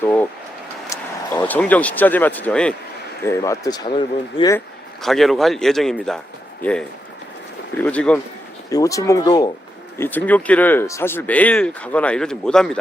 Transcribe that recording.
또 정정 식자재 마트죠. 예, 마트 장을 본 후에 가게로 갈 예정입니다. 예. 그리고 지금 이 오춘봉도 이 등굣길을 사실 매일 가거나 이러지 못합니다.